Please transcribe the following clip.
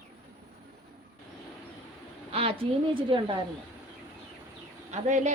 ആ ചീനി ഇച്ചിരി ഉണ്ടായിരുന്നു. അതല്ലേ.